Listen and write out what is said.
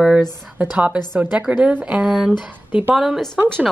The top is so decorative and the bottom is functional.